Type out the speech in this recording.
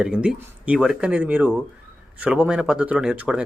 జరిగింది. ఈ వర్క్ అనేది మీరు సులభమైన పద్ధతిలో నేర్చుకోవడమే.